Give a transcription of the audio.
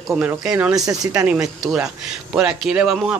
Comer, ok, no necesita ni mezcla. Por aquí le vamos a